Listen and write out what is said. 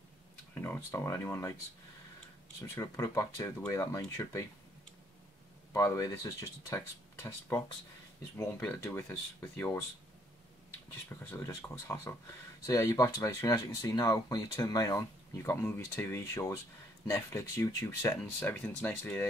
I know it's not what anyone likes. So I'm just going to put it back to the way that mine should be. By the way, this is just a text test box. You won't be able to do with this with yours, just because it'll just cause hassle. So yeah, you're back to my screen. As you can see now, when you turn mine on, you've got movies, TV shows, Netflix, YouTube settings, everything's nicely there.